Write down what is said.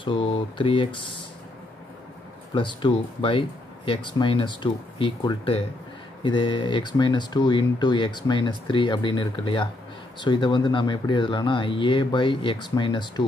So 3x plus 2 by x minus 2 equal to இது x minus 2 into x minus 3 அப்படின்னு இருக்கு இல்லையா? So இதை வந்து நாம் எப்படி எழுதலாம்னா a by x minus 2.